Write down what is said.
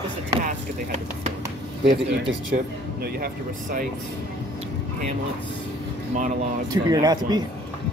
Was the task that they had to perform? They had to eat this chip? No, you have to recite Hamlet's monologue. To be or not to be?